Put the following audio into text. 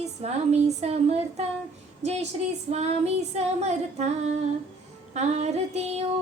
Swami Samartha, Jai Shri Swami Samartha. Aarti.